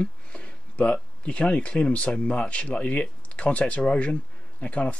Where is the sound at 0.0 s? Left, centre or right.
Left.